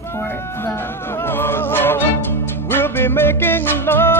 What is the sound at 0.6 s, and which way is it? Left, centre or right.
Music, left.